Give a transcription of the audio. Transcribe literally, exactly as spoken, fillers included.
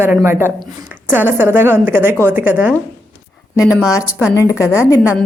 అనమాట. చాలా సరదాగా ఉంది కదా కోతి కదా. నిన్న మార్చి పన్నెండు కదా, నిన్న.